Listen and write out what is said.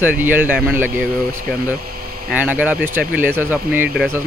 Real diamond लगे हुए हो उसके अंदर। एंड अगर आप इस टाइप की लेसेस अपनी ड्रेसेस।